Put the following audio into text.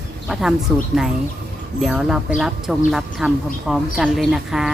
ว่าทำสูตรไหน เดี๋ยวเราไปรับชมรับทำพร้อมๆกันเลยนะคะ